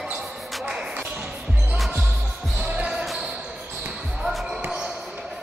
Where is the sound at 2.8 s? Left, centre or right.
Centre.